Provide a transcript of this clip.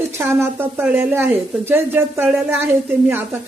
छान आता तळलेले आहे. तर जे जे तळलेले आहे ते मी आता.